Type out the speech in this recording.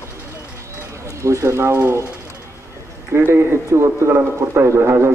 ಬಹುಶಃ ನಾವು ಕ್ರೀಡೆಗೆ ಹೆಚ್ಚು ಒತ್ತುಗಳನ್ನು ಕೊಡ್ತಾ ಇದ್ದೇವೆ. ಹಾಗಾಗಿ.